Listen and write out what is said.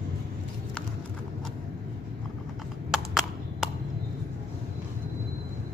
(no speech)